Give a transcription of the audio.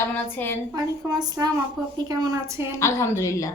কেমন আছেন? ওয়ালাইকুম আসসালাম আপু, আপনি কেমন আছেন? আলহামদুলিল্লাহ।